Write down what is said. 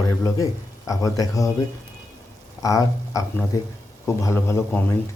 পরের ব্লগে আবার দেখা হবে। আর আপনাদের খুব ভালো ভালো কমেন্ট।